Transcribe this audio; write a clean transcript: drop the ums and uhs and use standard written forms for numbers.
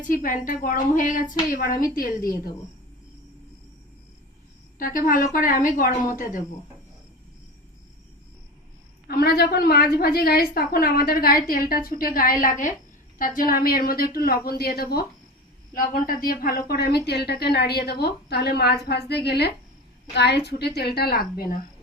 প্যানটা গরম হয়ে গেছে, এবার আমি তেল দিয়ে দেবো। এটাকে ভালো করে আমি গরম হতে দেব। আমরা যখন মাছ ভাজি গাইস, তখন আমাদের গায়ে তেলটা ছুটে গায়ে লাগে, তার জন্য আমি এর মধ্যে একটু লবণ দিয়ে দেবো। লবণটা দিয়ে ভালো করে আমি তেলটাকে নাড়িয়ে দেবো, তাহলে মাছ ভাজতে গেলে গায়ে ছুটে তেলটা লাগবে না।